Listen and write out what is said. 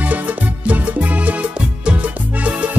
(no speech)